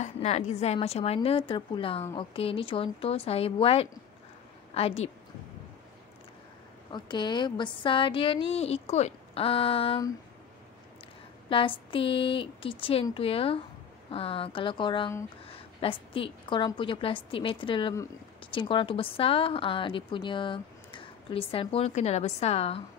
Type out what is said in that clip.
Nak design macam mana terpulang. Okey, ni contoh saya buat Adib. Okey, besar dia ni ikut plastik keychain tu ya. Kalau korang punya plastik material keychain korang tu besar, dia punya tulisan pun kenalah besar.